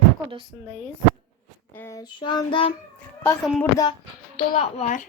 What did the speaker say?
Yatak odasındayız. Şu anda bakın burada dolap var.